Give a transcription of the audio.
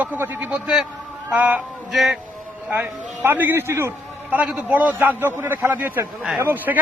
লক্ষ্য করছি ইতিমধ্যে যে পাবলিক ইনস্টিটিউট তারা কিন্তু বড় জাঁকজমক করে একটা খেলা দিয়েছেন এবং সেখানে।